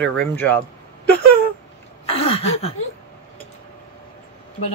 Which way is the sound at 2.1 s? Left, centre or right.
Centre.